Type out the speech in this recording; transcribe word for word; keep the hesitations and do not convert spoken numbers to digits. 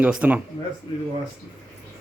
వస్తున్నాం. ఇది వాసన.